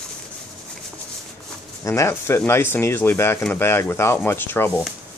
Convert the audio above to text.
And that fit nice and easily back in the bag without much trouble.